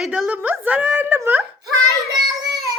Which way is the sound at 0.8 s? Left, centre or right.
Right.